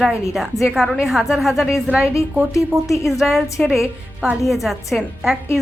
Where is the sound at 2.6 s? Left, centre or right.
Left.